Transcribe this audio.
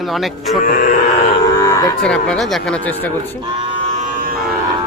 অনেক ছোট, দেখছেন আপনারা, দেখানোর চেষ্টা করছি।